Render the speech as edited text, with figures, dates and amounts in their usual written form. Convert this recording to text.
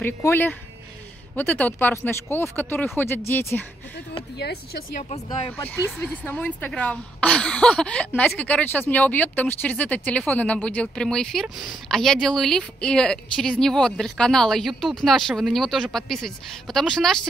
Приколе. Вот это вот парусная школа, в которую ходят дети. Вот это вот я, сейчас я опоздаю. Подписывайтесь на мой инстаграм. Надька, короче, сейчас меня убьет, потому что через этот телефон она будет делать прямой эфир. А я делаю лив, и через него для канала YouTube нашего, на него тоже подписывайтесь. Потому что наш